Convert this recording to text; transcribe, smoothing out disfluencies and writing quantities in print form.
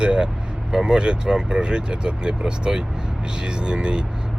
Поможет вам прожить этот непростой жизненный.